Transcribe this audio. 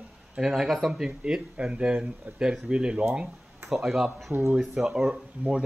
And then I got something eat, and then that is really long. So I got poo is more than.